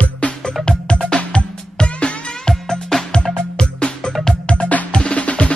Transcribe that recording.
(no speech)